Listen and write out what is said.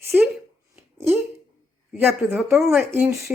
Сіль, і я підготовила інші.